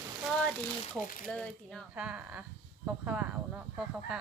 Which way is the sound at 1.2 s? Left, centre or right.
Centre.